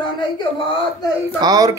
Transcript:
नहीं के बात नहीं। और।